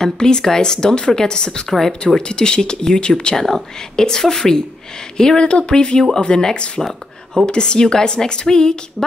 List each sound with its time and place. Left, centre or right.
0.0 s speech: centre
3.3 s speech: centre